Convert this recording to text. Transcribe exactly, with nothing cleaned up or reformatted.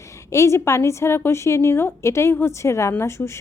এই যে পানি ছাড়া কষিয়ে নিল, এটাই হচ্ছে রান্না সুস্বাদু।